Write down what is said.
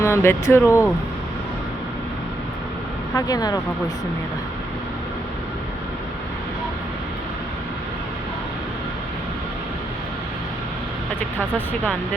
메트로 확인하러 가고 있습니다. 아직 5시가 안